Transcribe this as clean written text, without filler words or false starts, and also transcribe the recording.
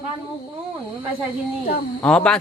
บ้านมุกนู่นไม่ใช่ที่นี่ อ๋อบ้าน